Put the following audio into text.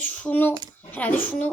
Şunu herhalde şunu.